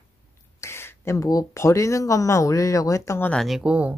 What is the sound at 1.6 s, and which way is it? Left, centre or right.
Speech, left.